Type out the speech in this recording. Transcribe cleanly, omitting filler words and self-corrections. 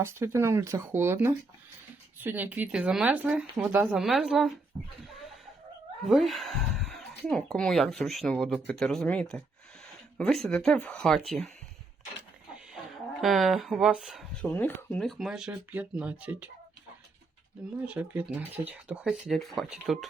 Здравствуйте, на вулиці холодно. Сьогодні квіти замерзли, вода замерзла. Ви, ну, кому як зручно воду пити, розумієте? Ви сидите в хаті. У вас, що в них? У них майже 15. Не майже 15. То хай сидять в хаті. Тут.